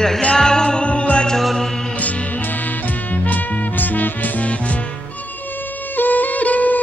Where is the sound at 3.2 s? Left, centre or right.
Left.